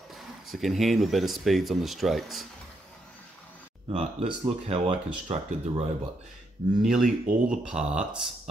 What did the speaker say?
So it can handle better speeds on the straights. All right, let's look how I constructed the robot. Nearly all the parts